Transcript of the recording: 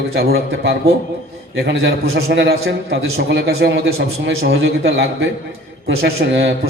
চালু রাখতে পারবো। এখানে যারা প্রশাসনের আছেন তাদের সকলের কাছেও আমাদের সবসময় সহযোগিতা লাগবে। প্রশাসন।